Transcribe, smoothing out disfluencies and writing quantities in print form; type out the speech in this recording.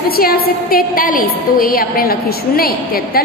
પછી આવશે 43, તો એ આપણે લખીશું નહીં. 43.